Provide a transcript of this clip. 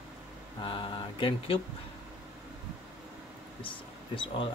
GameCube. This all.